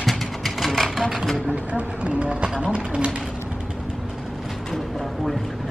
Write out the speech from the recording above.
Поезд проследует со всеми остановками. Электропоезд.